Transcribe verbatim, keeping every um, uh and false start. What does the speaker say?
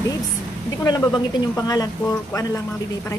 Babes. Hindi ko na lang babanggitin yung pangalan for kung ano lang mga bibi para.